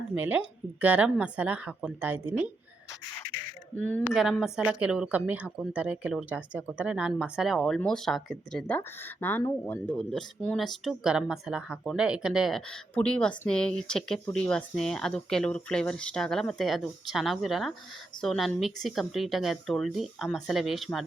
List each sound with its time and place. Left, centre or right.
0.1 s speech: centre
3.8 s speech: centre